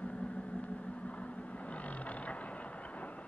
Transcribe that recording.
(no speech)